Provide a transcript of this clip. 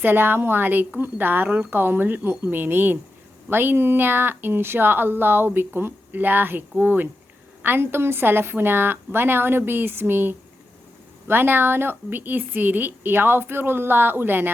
അസ്സലാമു അലൈക്കും ദാറുൽ ഖൗമുൽ മുഅ്മിനീൻ വഇന്നാ ഇൻഷാ അല്ലാഹു ബിക്കും ലാഹിഖൂൻ. അൻതും സലഫുനാ വനഅനു ബിഇസിരി യഗ്ഫിറുല്ലാഹു ലനാ.